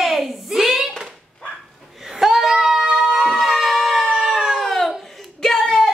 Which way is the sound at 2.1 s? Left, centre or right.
Centre.